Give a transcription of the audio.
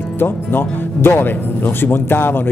No? Dove non si montavano.